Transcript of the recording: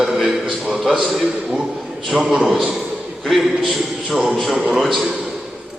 Експлуатації у цьому році. Крім цього, в цьому році.